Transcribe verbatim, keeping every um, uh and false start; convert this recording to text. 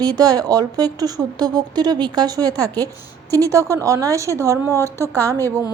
হৃদয়ে অল্প একটু শুদ্ধ ভক্তিরও বিকাশ হয়ে থাকে, তিনি তখন অনায়াসে ধর্ম, অর্থ, কাম এবং।